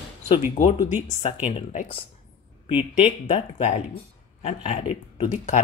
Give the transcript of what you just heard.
So we go to the second index, we take that value and add it to the current.